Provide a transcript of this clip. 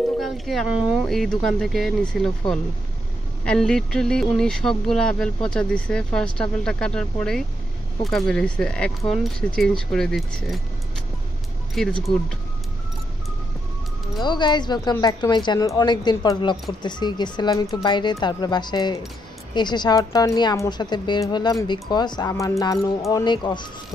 গতকালকে আম্মু এই দোকান থেকে নিছিল ফল, অ্যান্ড লিটারালি উনি সবগুলো আপেল পচা দিছে। ফার্স্ট আপেলটা কাটার পরেই পোকা বেরিয়েছে, এখন সে চেঞ্জ করে দিচ্ছে। Feels good. Hello guys, welcome back to my channel. অনেক দিন পর ব্লগ করতেছি। গেছিলাম একটু বাইরে, তারপরে বাসায় এসে শাওয়ার টাওয়ার নিয়ে আম্মুর সাথে বের হলাম, because আমার নানু অনেক অসুস্থ।